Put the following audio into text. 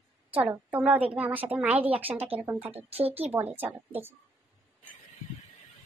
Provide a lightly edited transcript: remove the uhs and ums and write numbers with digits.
চলো তোমরাও দেখবে আমার সাথে মায়ের রিয়াকশনটা কিরকম থাকে, খেয়ে কি বলে, চলো দেখি।